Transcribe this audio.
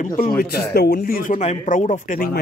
Temple which is the only one I am proud of telling my.